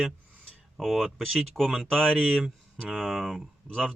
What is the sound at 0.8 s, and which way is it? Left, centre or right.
Speech, centre.